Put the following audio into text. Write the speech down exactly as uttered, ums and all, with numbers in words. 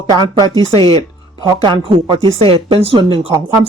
การปฏิเสธ เพราะการถูกปฏิเสธเป็นส่วนหนึ่งของความ